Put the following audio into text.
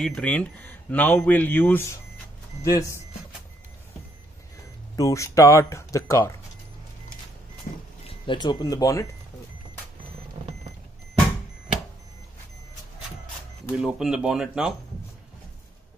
Drained. Now we'll use this to start the car. Let's open the bonnet. We'll open the bonnet now.